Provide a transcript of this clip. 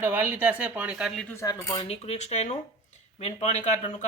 વાળ લીધા છે, પાણી કાઢી લીધું છે. આટલું પાણી નીકળ્યું એક્સ્ટ્રા એનું. મેન પાણી કાઢવાનું.